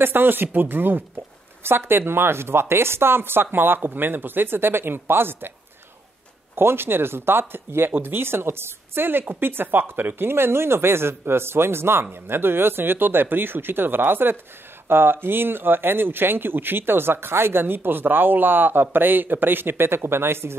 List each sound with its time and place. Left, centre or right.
0.0 s speech: right
6.5 s speech: right